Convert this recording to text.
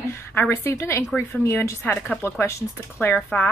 I received an inquiry from you and just had a couple of questions to clarify.